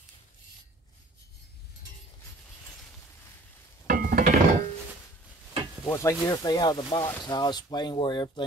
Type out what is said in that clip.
Once I get everything out of the box, I'll explain where everything